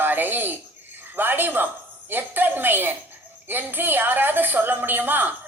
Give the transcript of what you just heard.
வடிவம் எத்தன்மையன் என்று யாராவது சொல்ல முடியுமா?